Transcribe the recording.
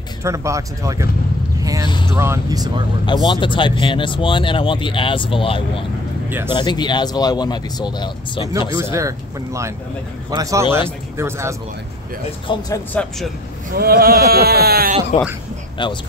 Turn a box into like a hand-drawn piece of artwork. I want the Taipanis one, and I want the Azvolai one. Yes. But I think the Azvolai one might be sold out. So I'm No, it was there when in line. When I saw it last, there was Azvolai. Yeah. It's contentception. That was